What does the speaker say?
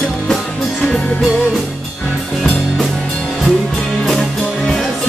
É um fato típico de quem não conhece.